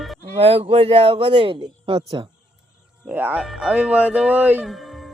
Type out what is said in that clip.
20 টাকা কথা বলি। আচ্ছা। আমি বলে দেবো ওই।